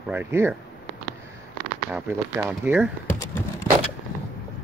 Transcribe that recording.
Right here. Now if we look down here,